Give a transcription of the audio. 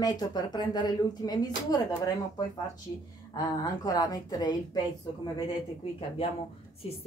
Metro per prendere le ultime misure, dovremo poi farci ancora mettere il pezzo, come vedete qui che abbiamo sistemato.